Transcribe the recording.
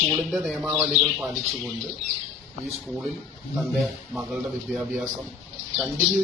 സ്കൂളിന്റെ നിയമാവലികൾ പാലിച്ചുകൊണ്ട് ഈ സ്കൂളിൽ തന്റെ മകളുടെ വിദ്യാഭ്യാസം കണ്ടിന്യൂ.